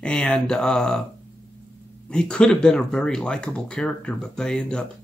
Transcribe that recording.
And he could have been a very likable character, but they end up